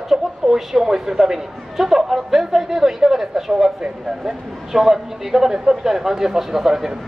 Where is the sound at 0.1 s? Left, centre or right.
Centre.